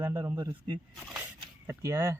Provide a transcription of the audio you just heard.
தாண்டா ரொம்ப ரிஸ்க்கு. பத்தியா?